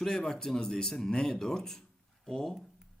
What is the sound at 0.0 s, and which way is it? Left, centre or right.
Speech, centre.